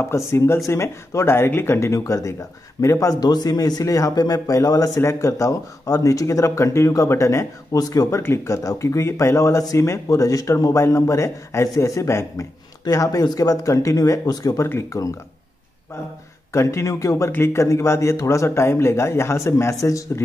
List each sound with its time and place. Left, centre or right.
0.0 s speech: left
2.0 s speech: left
7.7 s speech: left
14.6 s speech: left
16.5 s speech: left